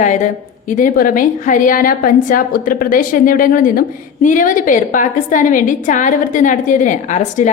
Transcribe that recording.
ഇതിനു പുറമെ ഹരിയാന, പഞ്ചാബ്, ഉത്തർപ്രദേശ് എന്നിവിടങ്ങളിൽ നിന്നും നിരവധി പേർ പാകിസ്ഥാന് വേണ്ടി ചാരവൃത്തി നടത്തിയതിന് അറസ്റ്റിലായി.